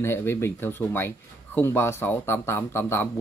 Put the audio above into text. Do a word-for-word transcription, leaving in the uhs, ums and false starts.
Liên hệ với mình theo số máy không ba sáu tám tám tám tám.